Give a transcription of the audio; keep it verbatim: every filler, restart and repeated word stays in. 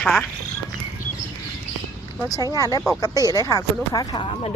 ค่ะ รถใช้งานได้ปกติเลยค่ะ คุณลูกค้าคะมา